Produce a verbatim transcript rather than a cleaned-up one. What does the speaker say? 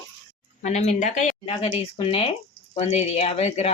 మనం ఇందాక ఇందాక తీసుకునే కొంత ఇది యాభై గ్రా.